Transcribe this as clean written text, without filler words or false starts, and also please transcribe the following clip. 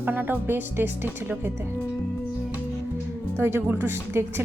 পান্নাটাও বেশ টেস্টি ছিল খেতে। তো এই যে গুলটু দেখছিল।